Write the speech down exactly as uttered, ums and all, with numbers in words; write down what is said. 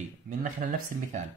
من خلال نفس المثال.